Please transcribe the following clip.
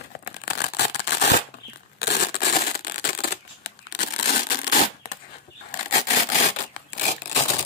(no speech)